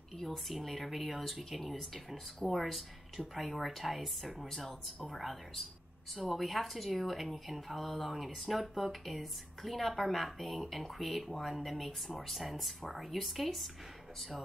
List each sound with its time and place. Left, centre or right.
0.2 s speech: centre